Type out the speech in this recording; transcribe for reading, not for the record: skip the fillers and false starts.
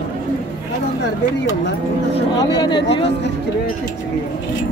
Adamlar veriyorlar. Ondan sonra Alıya ne diyor? 30-40 kilo eti çıkıyor.